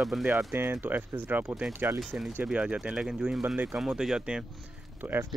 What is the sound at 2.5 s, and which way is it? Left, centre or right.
Speech, centre.